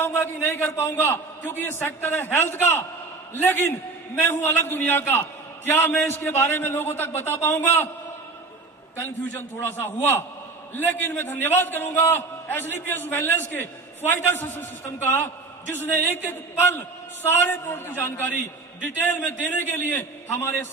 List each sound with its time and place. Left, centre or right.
0.0 s a man's voice: left
6.2 s a man's voice: left
9.3 s a man's voice: left